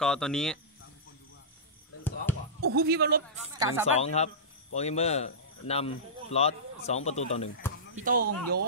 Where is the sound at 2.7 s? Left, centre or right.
Right.